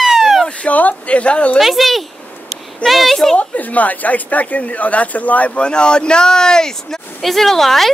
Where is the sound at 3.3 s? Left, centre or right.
Left.